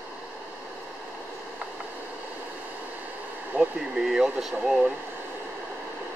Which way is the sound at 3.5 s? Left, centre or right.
Right.